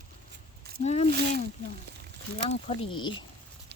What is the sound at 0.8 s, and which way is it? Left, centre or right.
Speech, centre.